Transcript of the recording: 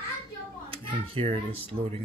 And here it is loading.